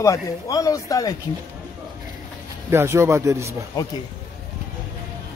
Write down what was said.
Wan no star lɛk yu. Dɛn a shɔ bɔt dis ba. Oke.